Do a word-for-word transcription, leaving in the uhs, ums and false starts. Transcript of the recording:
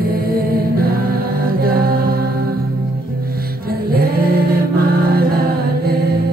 בן אדם, עלה למעלה.